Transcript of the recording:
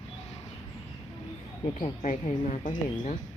เนี่ยแขกไปใครมาก็เห็นนะ